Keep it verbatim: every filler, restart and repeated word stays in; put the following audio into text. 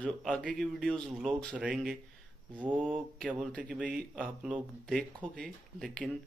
जो आगे की वीडियोस व्लॉग्स रहेंगे वो क्या बोलते कि भाई आप लोग देखोगे, लेकिन।